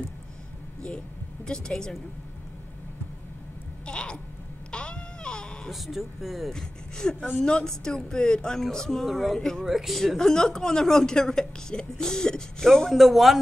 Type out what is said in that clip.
Yeah, I'm just tasering him. You're stupid. I'm not stupid. I'm Go in the wrong smart. direction. I'm not going the wrong direction. Go in the one.